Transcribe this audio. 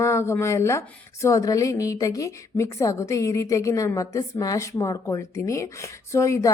ಘಮ ಎಲ್ಲ ಸೊ ಅದರಲ್ಲಿ ನೀಟಾಗಿ ಮಿಕ್ಸ್ ಆಗುತ್ತೆ. ಈ ರೀತಿಯಾಗಿ ನಾನು ಮತ್ತೆ ಸ್ಮ್ಯಾಶ್ ಮಾಡ್ಕೊಳ್ತೀನಿ. ಸೊ ಇದು.